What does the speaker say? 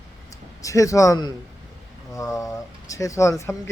최소한 3.